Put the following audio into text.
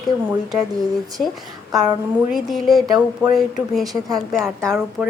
মুড়িটা দিয়ে দিচ্ছি, কারণ মুড়ি দিলে এটা উপরে একটু ভেসে থাকবে আর তার উপরে।